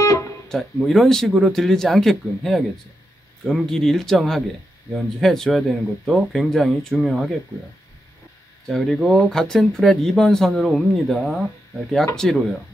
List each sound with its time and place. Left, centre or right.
0.0 s music: left
0.7 s speech: centre
8.6 s speech: centre